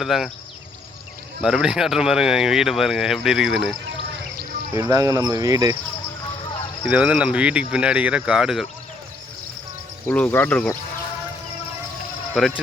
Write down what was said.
தாங்க மறுபடியும் காட்டுற பாருங்க, எங்கள் வீடு பாருங்கள் எப்படி இருக்குதுன்னு. இதுதாங்க நம்ம வீடு. இது வந்து நம்ம வீட்டுக்கு பின்னாடி இருக்கிற காடுகள். இவ்வளோ காடு இருக்கும். பிரச்சனை.